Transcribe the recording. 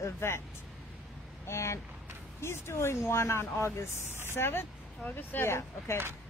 Event. And he's doing one on August 7th? August 7th. Yeah, okay.